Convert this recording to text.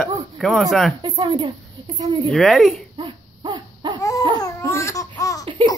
Come on, son. It's time to go. It's time to go. You ready?